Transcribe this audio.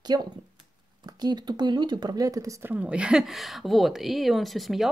Какие тупые люди управляют этой страной. Вот, и он все смеялся.